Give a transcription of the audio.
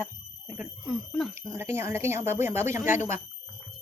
Ano? Ang laki niya, ang baboy siya masyado ba?